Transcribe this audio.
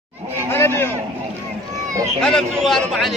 هلا بيهم، هلا بزوار أبو علي.